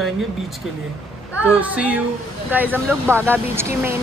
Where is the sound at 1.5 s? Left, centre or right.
Centre.